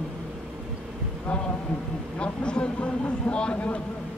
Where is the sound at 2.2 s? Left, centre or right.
Left.